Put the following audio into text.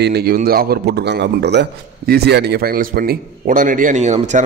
இன்றைக்கி வந்து ஆஃபர் போட்டிருக்காங்க அப்படின்றத ஈஸியாக நீங்கள் ஃபைனலைஸ் பண்ணி உடனடியாக நீங்கள் நம்ம சேனல்.